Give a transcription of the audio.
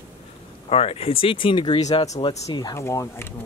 All right, it's 18 degrees out, so let's see how long I can